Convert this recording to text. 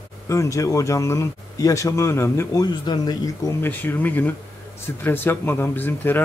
Önce o canlının yaşamı önemli. O yüzden de ilk 15-20 günü stres yapmadan bizim.